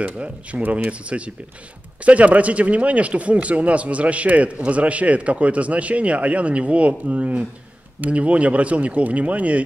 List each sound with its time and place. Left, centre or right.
0.0 s speech: right
0.6 s speech: right
0.8 s speech: right